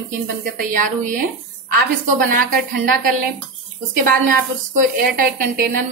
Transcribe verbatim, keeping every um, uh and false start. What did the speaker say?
नमकीन बनकर तैयार हुई है। आप इसको बनाकर ठंडा कर लें। उसके बाद में आप उसको air tight container.